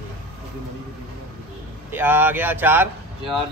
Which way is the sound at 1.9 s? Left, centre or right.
Centre.